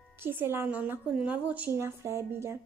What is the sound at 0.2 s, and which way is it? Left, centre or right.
A woman's voice, right.